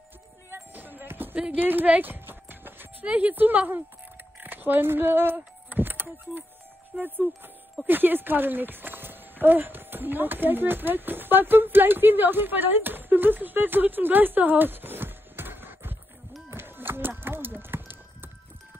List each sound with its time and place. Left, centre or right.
0.5 s basketball bounce: right
1.6 s clip-clop: right
3.1 s a woman's voice: right
16.4 s music: right